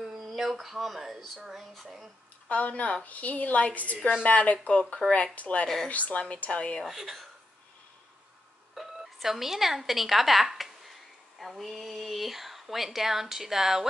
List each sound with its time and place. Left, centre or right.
0.4 s speech: centre
2.4 s a woman's voice: left
6.8 s speech: centre
8.7 s speech: centre